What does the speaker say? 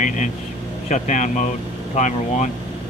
Maintenance, shutdown mode, timer 1.